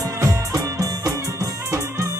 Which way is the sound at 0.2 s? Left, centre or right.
Right.